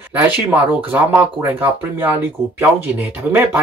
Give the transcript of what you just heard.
လက်ရှိမှာတော့ကစားသမားကိုယ်တိုင်က Premier League ကိုပြောင်းချင်တယ်။ဒါပေမဲ့